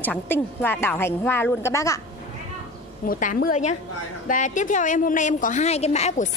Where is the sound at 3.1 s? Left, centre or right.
Left.